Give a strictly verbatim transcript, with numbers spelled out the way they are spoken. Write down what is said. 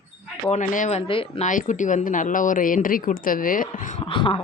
போனோடனே வந்து நாய்க்குட்டி வந்து நல்லா ஒரு என்ட்ரி கொடுத்தது.